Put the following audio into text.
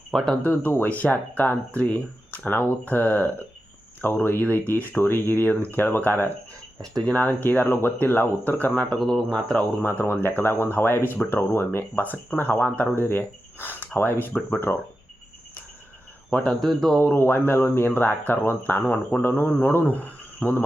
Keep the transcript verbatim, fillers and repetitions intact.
ಒಟ್ಟು ಅಂತೂ ಇಂತೂ ವೈಶ್ಯ ಅಕ್ಕ ಅಂತ್ರಿ ಅನಾಹುತ ಅವರು ಇದೈತಿ ಸ್ಟೋರಿ ಗೀರಿ ಅದನ್ನ ಕೇಳ್ಬೇಕಾರೆ ಎಷ್ಟು ಜನ ಅದನ್ನು ಕೇಳ್ಯಾರಲ್ಲೋ ಗೊತ್ತಿಲ್ಲ. ಉತ್ತರ ಕರ್ನಾಟಕದೊಳಗೆ ಮಾತ್ರ ಅವ್ರದ್ದು ಮಾತ್ರ ಒಂದು ಲೆಕ್ಕದಾಗ ಒಂದು ಹವಾ ಎಬ್ಬಿಸಿ ಬಿಟ್ರು ಅವರು. ಒಮ್ಮೆ ಬಸಕ್ಕನ ಹವಾ ಅಂತಾರೆ ನೋಡಿರಿ, ಹವಾ ಎಬ್ಬಿಸಿ ಬಿಟ್ಬಿಟ್ರು ಅವ್ರು. ಒಟ್ಟು ಅಂತೂ ಇಂತೂ ಅವರು ಒಮ್ಮೆ ಒಮ್ಮೆ ಏನರ ಆಕ್ಕಾರು ಅಂತ ನಾನು ಅನ್ಕೊಂಡನು. ನೋಡೋನು ಮುಂದೆ.